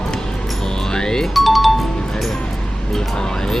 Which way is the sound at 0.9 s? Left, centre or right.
Centre.